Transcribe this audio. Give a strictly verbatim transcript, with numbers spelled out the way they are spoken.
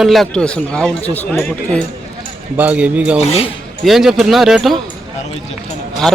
Lactation ఆవులు చూసుకున్నప్పటికీ బాగా హెవీగా ఉంది. ఏం చెప్పినా రేటు?